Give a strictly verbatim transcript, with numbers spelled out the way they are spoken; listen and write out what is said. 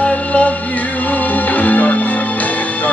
I love you.